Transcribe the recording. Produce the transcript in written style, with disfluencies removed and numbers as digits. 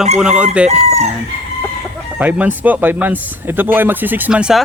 Lang po ng kaunti. Yan. 5 months po, 5 months. Ito po ay magsi 6 months sa.